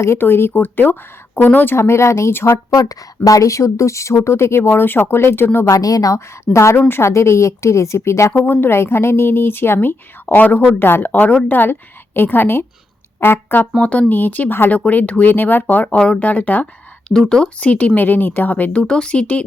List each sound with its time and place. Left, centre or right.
0.2 s speech: left
1.7 s a woman's voice: left
2.6 s a woman's voice: left
5.7 s a woman's voice: left
6.1 s a woman's voice: left
6.7 s speech: left
7.1 s a woman's voice: left
8.3 s speech: left
14.1 s speech: left
17.1 s speech: centre